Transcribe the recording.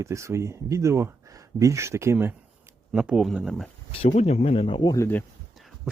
Свої відео більш такими наповненими. Сьогодні в мене на огляді.